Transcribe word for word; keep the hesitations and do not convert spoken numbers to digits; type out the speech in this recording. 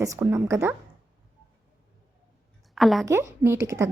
వేసుకున్నాం కదా, అలాగే నీటికి తగ్గ.